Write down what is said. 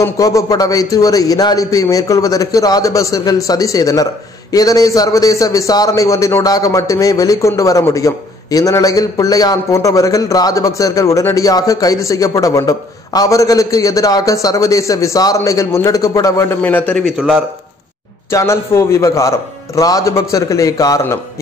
கோபப்பட வைத்து ஒரு இன அழிப்பை மேற்கொள்வதற்கு ராஜபக்சர்கள் சதி செய்தனர். இதனை சர்வதேச விசாரணை ஒன்றினூடாக மட்டுமே வெளிக்கொண்டு வர முடியும். இந்த நிலையில் பிள்ளையான் போன்றவர்கள் ராஜபக்சர்கள் உடனடியாக கைது செய்யப்பட வேண்டும். அவர்களுக்கு எதிராக சர்வதேச விசாரணைகள் முன்னெடுக்கப்பட வேண்டும் என தெரிவித்துள்ளார். சேனல் 4 விவகாரம் ராஜபக்சர்களே காரணம்.